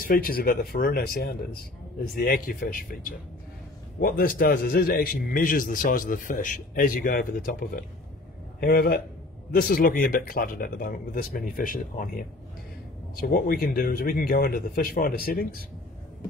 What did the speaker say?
Features about the Furuno sounders is the AccuFish feature. What this does is it actually measures the size of the fish as you go over the top of it. However, this is looking a bit cluttered at the moment with this many fish on here. So what we can do is we can go into the fish finder settings.